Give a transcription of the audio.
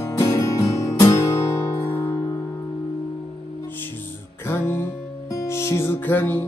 静かに静かに。